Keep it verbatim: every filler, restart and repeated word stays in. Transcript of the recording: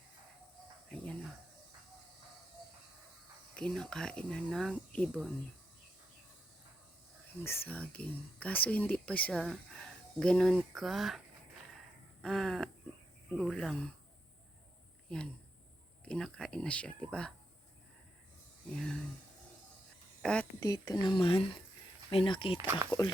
Ayan o. Kinakain na ng ibon ang saging. Kaso hindi pa siya ganun ka ah, gulang. Yan. Kinakain na siya, diba? Yan. At dito naman, may nakita ako ulit.